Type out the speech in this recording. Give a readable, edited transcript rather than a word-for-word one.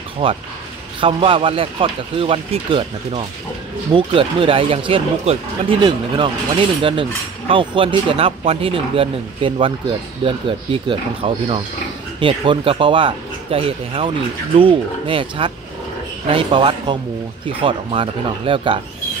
คลอด คำว่าวันแรกคลอดก็คือวันที่เกิดนะพี่น้อง หมูเกิดมื้อใด อย่างเช่นหมูเกิดวันที่ 1 นะพี่น้อง วันที่ 1 เดือน 1 เฮาควรที่จะนับวันที่ 1 เดือน 1 เป็นวันเกิด เดือนเกิด ปีเกิดของเขาพี่น้อง เหตุผลก็เพราะว่าจะเฮ็ดให้เฮานี่รู้แน่ชัดในประวัติของหมูที่คลอดออกมานะพี่น้อง แล้วก็